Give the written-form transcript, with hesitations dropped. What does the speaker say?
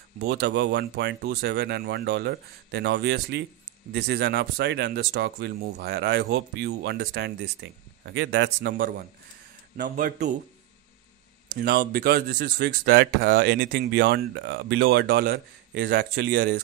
both above 1.27 and $1, then obviously this is an upside and the stock will move higher. I hope you understand this thing. Okay, that's number one. Number two, now because this is fixed that anything beyond below $1 is actually a risk.